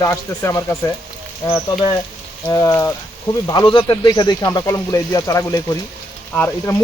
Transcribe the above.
আসতেছে আমার কাছে। তবে খুবই ভালো জাতের দেখে দেখে আমরা কলমগুলো দিয়া চারাগুলো করি। আর এটার।